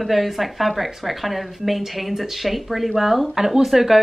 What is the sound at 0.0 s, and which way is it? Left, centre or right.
Speech, centre.